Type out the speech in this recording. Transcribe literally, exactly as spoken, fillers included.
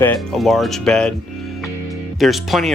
Fit a large bed. There's plenty